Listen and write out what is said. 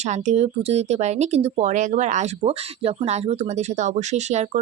শান্তিভাবে পুজো দিতে পারিনি, কিন্তু পরে একবার আসবো, যখন আসবো তোমাদের সাথে অবশ্যই শেয়ার করব।